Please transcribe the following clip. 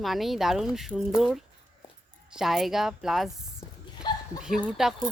মানেই দারুণ সুন্দর জায়গা, প্লাস ভিউটা খুব।